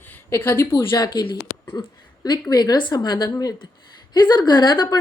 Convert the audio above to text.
एखादी पूजा केली, एक वेगळं समाधान मिळते. हे जर घरात आपण.